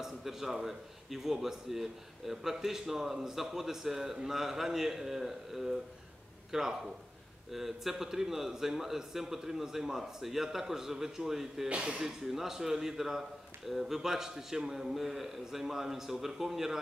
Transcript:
Держави і в області практично знаходиться на грані краху. З цим потрібно займатися. Я також, ви чуєте позицію нашого лідера, ви бачите, чим ми займаємося у Верховній Раді.